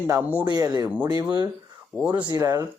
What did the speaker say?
நம்முடையது முடிவு. ஒரு சிலர்.